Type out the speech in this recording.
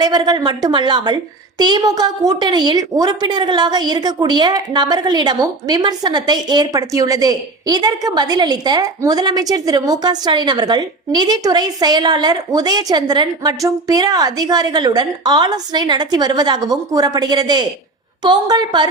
தலைவர்கள் மட்டுமல்லாமல் திமுக கூட்டணியில் உறுப்பினர்களாக இருக்கக்கூடிய நபர்களிடமும் விமர்சனத்தை ஏற்படுத்தியுள்ளது. இதற்கு பதிலளித்த முதலமைச்சர் திரு மு.க. ஸ்டாலின் அவர்கள் நிதித்துறை செயலாளர் உதயச்சந்திரன் மற்றும் பிற அதிகாரிகளுடன் ஆலோசனை நடத்தி வருவதாகவும் கூறப்படுகிறது. பொங்கல்.